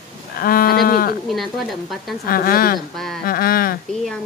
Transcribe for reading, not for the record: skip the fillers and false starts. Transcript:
Ada Mina tuh ada 4 kan, 1, 2, 3, 4. Tapi yang